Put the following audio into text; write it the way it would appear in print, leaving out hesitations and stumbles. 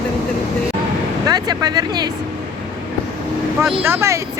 Доця, повернись. Подобається?